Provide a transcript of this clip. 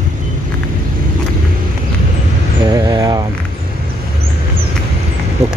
Eu